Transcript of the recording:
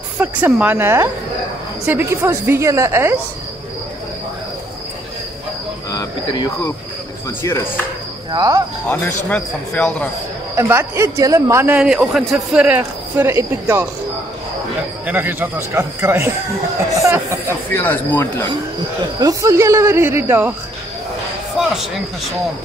Fikse manne. Sê bietjie vir ons wie julle is. Pieter Hugo, ek is van Ceres. Ja. Hanno Smit van Velddrif. En wat eet julle manne in die oggend so voor 'n epic dag? Enigiets wat ons kan kry. Soveel as moontlik. Hoe voel julle oor hierdie dag? Vars en gesond.